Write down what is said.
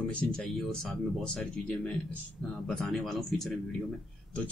चाहिए और साथ में बहुत सारी चीज़ें मैं बताने वाला हूँ फ्यूचर में वीडियो में। तो।